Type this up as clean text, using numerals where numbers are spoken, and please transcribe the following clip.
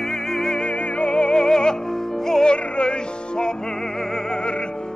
Vorrei saper.